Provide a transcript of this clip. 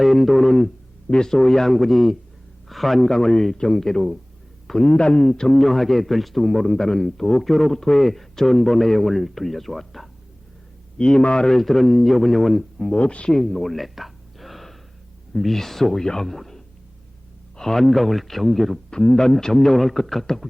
엔도는 미소 양군이 한강을 경계로 분단 점령하게 될지도 모른다는 도쿄로부터의 전보 내용을 들려주었다. 이 말을 들은 여분형은 몹시 놀랬다. 미소 양군이 한강을 경계로 분단 점령을 할 것 같다고요?